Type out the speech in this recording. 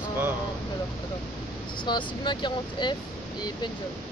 Pas, Alors, attends. Ce sera un Sigma 40F et Penjol.